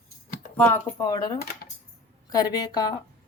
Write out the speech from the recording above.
పాకు powder, కరివేకా.